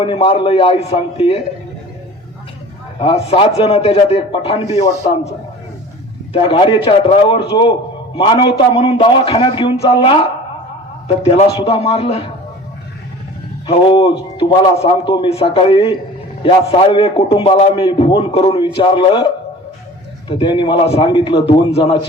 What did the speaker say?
मारलं, आई सांगतेय. हा, 7 जण, त्याच्यात एक पठाण बी वाटतं आमचा. त्या गाडीच्या ड्रायव्हर जो मानवता म्हणून दवाखान्यात घेऊन चालला, तर त्याला सुद्धा मारलं. हो, तुम्हाला सांगतो, मी सकाळी या साळवे कुटुंबाला मी फोन करून विचारलं, तर त्यांनी मला सांगितलं 2 जणांची.